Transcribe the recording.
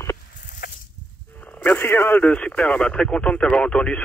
Merci Gérald, super, très content de t'avoir entendu.